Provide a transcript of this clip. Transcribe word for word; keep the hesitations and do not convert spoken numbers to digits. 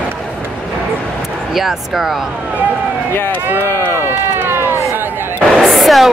Yes, girl. Yes, Rue. So.